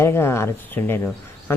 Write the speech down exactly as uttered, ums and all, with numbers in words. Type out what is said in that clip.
అరచుచుండెను.